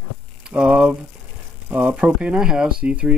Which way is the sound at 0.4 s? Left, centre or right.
Centre.